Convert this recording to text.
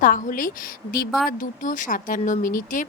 তাহলে দিবা 2টো 57 মিনিটে।